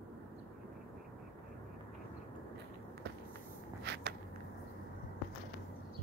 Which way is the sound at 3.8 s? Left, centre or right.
Right.